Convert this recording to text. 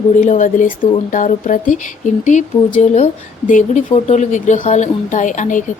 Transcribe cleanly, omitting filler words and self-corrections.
గుడిలో వదిలేస్తూ ఉంటారు. ప్రతి ఇంటి పూజలో దేవుడి ఫోటోలు, విగ్రహాలు ఉంటాయి. అనేక.